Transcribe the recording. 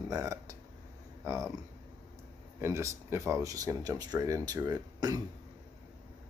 That. And just if I was just going to jump straight into it.